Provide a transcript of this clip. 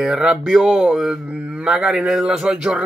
Rabiot magari nella sua giornata.